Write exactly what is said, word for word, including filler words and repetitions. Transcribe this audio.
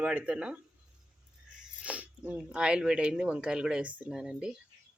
వాడితోనా. Oil వేడైంది, వంకాయలు కూడా వేస్తున్నానండి.